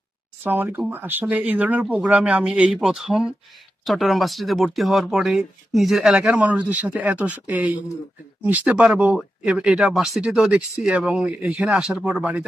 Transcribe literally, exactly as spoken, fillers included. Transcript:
আসসালামু আলাইকুম। আসলে এই ধরনের প্রোগ্রামে আমি এই প্রথম চট্টগ্রাম ভার্সিটিতে ভর্তি হওয়ার পরে নিজের এলাকার মানুষদের সাথে এত স- এই মিশতে পারবো, এ- এটা ভার্সিটিতেও দেখছি এবং এখানে আসার পর বাড়িতে।